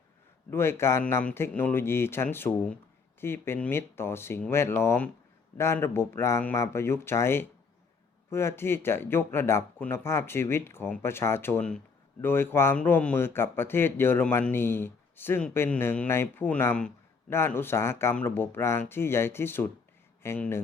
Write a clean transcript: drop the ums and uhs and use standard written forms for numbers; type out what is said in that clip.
ด้วยการนำเทคโนโลยีชั้นสูงที่เป็นมิตรต่อสิ่งแวดล้อมด้านระบบรางมาประยุกต์ใช้ เพื่อที่จะยกระดับคุณภาพชีวิตของประชาชน โดยความร่วมมือกับประเทศเยอรมนี ซึ่งเป็นหนึ่งในผู้นำด้านอุตสาหกรรมระบบรางที่ใหญ่ที่สุดแห่งหนึ่ง